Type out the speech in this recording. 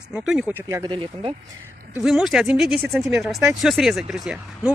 Ну, кто не хочет ягоды летом, да? Вы можете от земли 10 сантиметров оставить, все срезать, друзья. Но